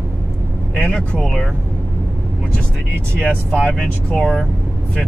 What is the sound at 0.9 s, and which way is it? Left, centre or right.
Speech, centre.